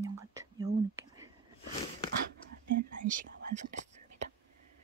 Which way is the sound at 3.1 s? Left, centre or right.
Right.